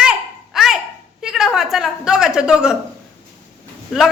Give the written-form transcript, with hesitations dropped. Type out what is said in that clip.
I, इकडं व्हा, चला दोघाच्या दोघं.